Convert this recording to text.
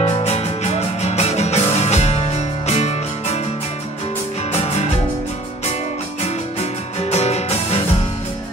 (no speech)